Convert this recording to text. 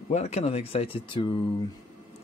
Well, kind of excited to.